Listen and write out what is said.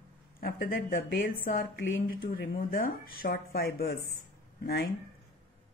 After that, the bales are cleaned to remove the short fibers. 9.